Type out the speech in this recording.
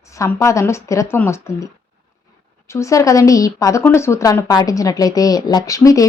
సంపాదనలో స్థిరత్వం వస్తుంది. చూశారు కదండి, ఈ 11 సూత్రాలను పాటించినట్లయితే లక్ష్మీదేవి.